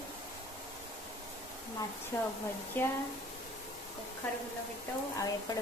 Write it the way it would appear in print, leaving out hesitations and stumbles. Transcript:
ମାଛ ଭଜା, କଖାରୁ ଫୁଲ ପିଠଉ ଆଉ ଏପଟେ।